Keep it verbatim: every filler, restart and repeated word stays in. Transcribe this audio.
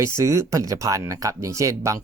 ซื้อผลิตภัณฑ์นะครับ อย่างเช่นบาง